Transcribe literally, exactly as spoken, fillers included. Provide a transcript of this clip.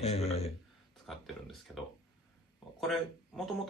ぐらいで使ってるんですけど、これもともと。